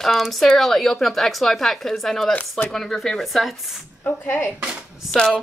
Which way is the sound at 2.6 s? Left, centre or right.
Centre.